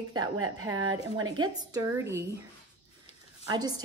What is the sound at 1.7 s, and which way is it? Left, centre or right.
Speech, centre.